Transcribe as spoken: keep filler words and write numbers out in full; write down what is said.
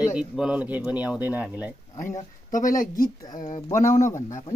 गीत बनाउन केही पनि आउँदैन हामीलाई। होइन, तपाईँलाई गीत बनाउन भन्दा पनि।